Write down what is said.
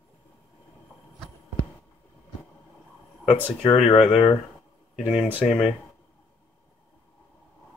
That's security right there. He didn't even see me.